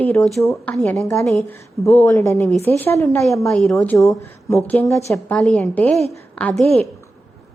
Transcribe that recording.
ఈరోజు అని అనగానే, బోలెడన్ని విశేషాలున్నాయమ్మా ఈరోజు. ముఖ్యంగా చెప్పాలి అంటే అదే.